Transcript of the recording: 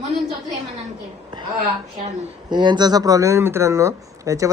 म्हणून तो तुझ्या मनानं केलं. शान. हे यांचा असा प्रॉब्लेम आहे मित्रांनो, याच्या.